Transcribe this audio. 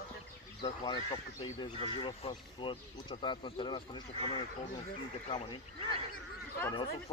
Да хване топката и да я задържи в очертанието на терена. Странично хвърляне в полза на сините камъни. Панайотов.